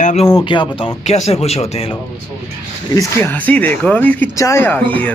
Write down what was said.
मैं आप लोगों को क्या बताऊं कैसे खुश होते हैं लोग। इसकी हंसी देखो, अभी इसकी चाय आ गई है।